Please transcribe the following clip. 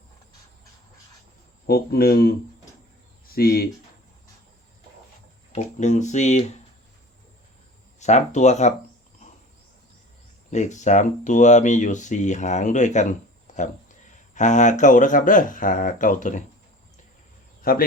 614 614 สามตัวครับ เลขสามตัวมีอยู่สี่หางด้วยกันครับ 559 นะครับเด้อ 559 ตัวนี้ ครับเลข